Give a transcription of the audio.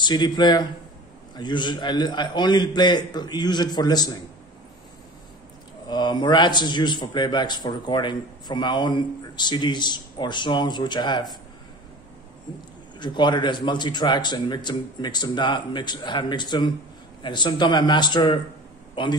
CD player. I use it. I only use it for listening. Marantz is used for playbacks, for recording from my own CDs or songs which I have recorded as multi-tracks and mixed them down, have mixed them, and sometimes I master on the